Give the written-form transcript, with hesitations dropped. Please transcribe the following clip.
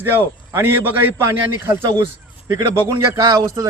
द्यावं. आणि हे बघा, ही पाणी आणि खालचा ऊस इकडे बघून घ्या काय अवस्था झाली.